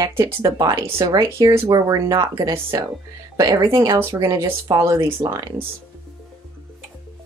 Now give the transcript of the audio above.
Connect it to the body. So right here is where we're not going to sew, but everything else we're going to just follow these lines.